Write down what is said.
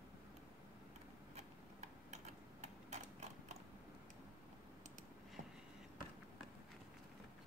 (no speech)